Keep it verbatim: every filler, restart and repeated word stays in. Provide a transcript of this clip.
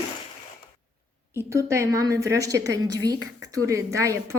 I tutaj mamy wreszcie ten dźwig, który daje.